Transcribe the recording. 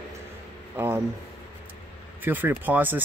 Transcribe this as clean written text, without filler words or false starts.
Feel free to pause this.